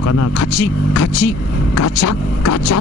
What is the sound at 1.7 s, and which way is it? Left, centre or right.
Speech, left.